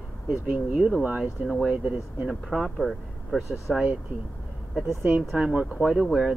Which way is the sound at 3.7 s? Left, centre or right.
Centre.